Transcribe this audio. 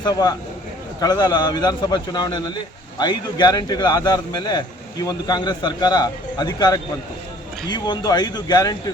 ಕಳೆದ ವಿಧಾನಸಭಾ ಚುನಾವಣೆಯಲ್ಲಿ 5 ಗ್ಯಾರಂಟಿಗಳ ಆಧಾರದ ಮೇಲೆ ಈ ಒಂದು ಕಾಂಗ್ರೆಸ್ ಸರ್ಕಾರ ಅಧಿಕಾರಕ್ಕೆ ಬಂತು. ಈ ಒಂದು 5 ಗ್ಯಾರಂಟಿ.